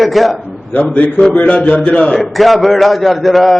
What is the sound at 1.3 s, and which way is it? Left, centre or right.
Speech, left.